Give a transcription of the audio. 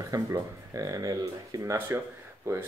Ejemplo, en el gimnasio, pues.